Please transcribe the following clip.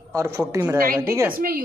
और 40 में रहेगा, ठीक है।